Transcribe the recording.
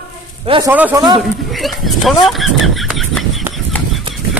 এ শোনো শোনো শোনো।